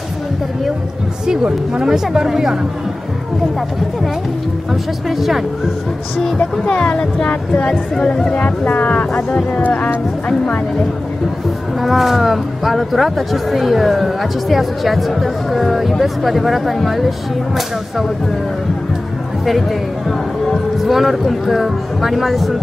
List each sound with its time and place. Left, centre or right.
1.2 s speech: centre
5.1 s speech: centre
6.3 s speech: centre
8.4 s speech: left
11.8 s speech: centre
19.4 s speech: centre